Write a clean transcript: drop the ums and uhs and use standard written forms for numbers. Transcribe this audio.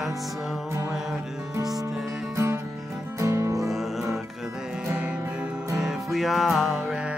Somewhere to stay. What could they do if we all ran?